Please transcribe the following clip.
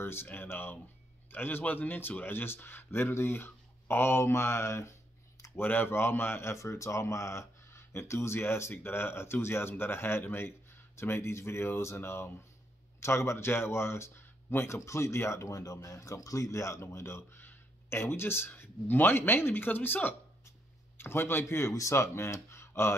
And I just wasn't into it. I just literally all my whatever, all my efforts, all my enthusiasm that I had to make these videos and talk about the Jaguars went completely out the window, man. Completely out the window. And we just, mainly because we suck. Point blank period, we suck, man.